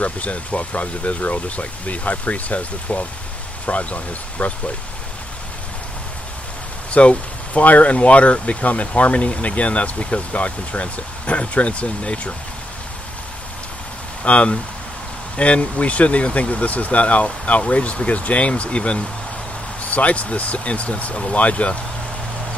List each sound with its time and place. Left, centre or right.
0.0 s speech: left
6.9 s speech: left
14.2 s speech: left